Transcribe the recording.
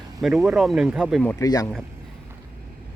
ไม่รู้ว่ารอบหนึ่งเข้าไปหมดหรือยังครับ